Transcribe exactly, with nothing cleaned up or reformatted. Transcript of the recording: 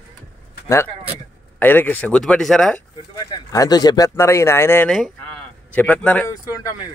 హరే కృష్ణ. గుర్తుపట్టేశారా? ఆయనతో చెప్పేస్తున్నారా ఈయన ఆయనే అని చెప్పేస్తున్నారా?